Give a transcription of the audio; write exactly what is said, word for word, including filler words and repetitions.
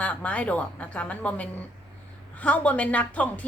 มากมายดอกนะคะ มันบ่แม่น เฮาบ่แม่นนักท่องเที่ยว